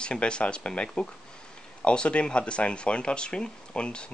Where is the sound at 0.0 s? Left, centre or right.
Left.